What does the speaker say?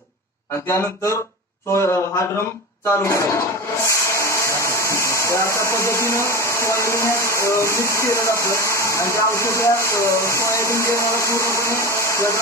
आणि त्यानंतर हा ड्रम चालू करायचा. तर अशा पद्धतीनं सोयाबीन मिक्स केलं जातं आणि त्या औषध या सोयाबीन बियाणाला पूर्णपणे या.